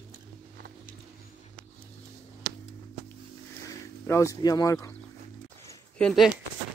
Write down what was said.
Bravo, Marco. Gente.